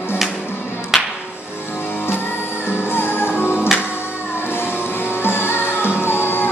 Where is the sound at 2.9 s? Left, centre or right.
Left.